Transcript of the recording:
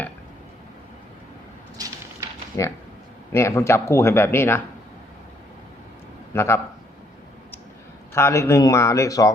เนี่ยผมจับคู่ให้แบบนี้นะครับ ถ้าเลข1มาเลข2